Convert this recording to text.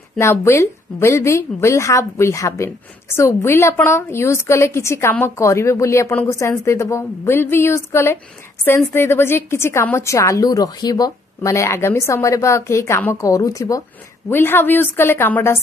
ନା will, will be, will have, will have been. So will ଆପଣ use କଲେ କିଛି କାମ କରିବେ ବୋଲି ଆପଣଙ୍କୁ ସେନ୍ସ ଦେଇଦେବ। Will be use କଲେ ସେନ୍ସ ଦେଇଦେବ ଯେ କିଛି କାମ ଚାଲୁ ରହିବ, ମାନେ ଆଗାମୀ ସମୟରେ ବା କେହି କାମ କରୁଥିବ। Will have use କଲେ କାମଟା।